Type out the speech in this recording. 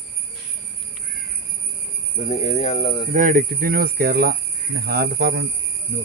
ഇത് ഏത് ചാനലത്? ഇത് ഡിറ്റക്റ്റീവ് ന്യൂസ് കേരള, പിന്നെ ഹാർഡ് ഫാർമർ.